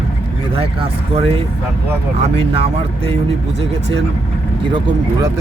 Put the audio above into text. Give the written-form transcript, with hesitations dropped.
মেধায় কাজ করে। আমি না মারতেই উনি বুঝে গেছেন কীরকম ঘোরাতে।